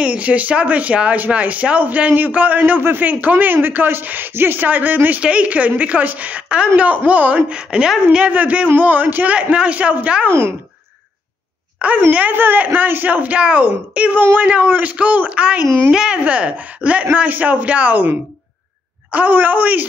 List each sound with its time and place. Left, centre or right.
0.0 s speech: right
5.2 s a man's voice: right
7.5 s a woman's voice: centre
8.3 s a man's voice: right
9.3 s a man's voice: right
11.8 s a man's voice: right
12.3 s a man's voice: right
15.9 s a woman's voice: centre
16.3 s a man's voice: right